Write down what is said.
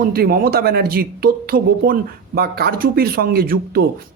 মমতা ব্যানার্জি তথ্য গোপন বা কারচুপির সঙ্গে যুক্ত।